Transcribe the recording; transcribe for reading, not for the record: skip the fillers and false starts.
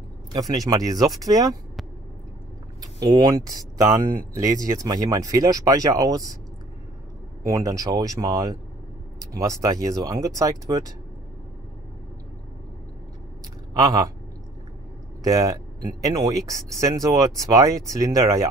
Öffne ich mal die Software und dann lese ich jetzt mal hier meinen Fehlerspeicher aus und dann schaue ich mal, was da hier so angezeigt wird. Aha, der NOx-Sensor 2 Zylinderreihe